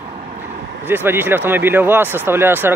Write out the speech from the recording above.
Здесь водитель автомобиля ВАЗ, составляя